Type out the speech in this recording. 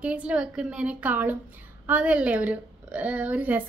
കേസിൽ വെക്കുന്നതിനേക്കാളും അതല്ലേ ഒരു രസം.